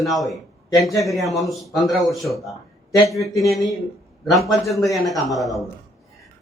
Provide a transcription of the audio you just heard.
नाव आहे, त्यांच्या घरी हा माणूस 15 वर्ष होता. त्याच व्यक्तीने यांनी ग्रामपंचायतमध्ये यांना कामाला लावलं.